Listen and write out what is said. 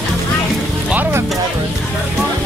I don't have to have her.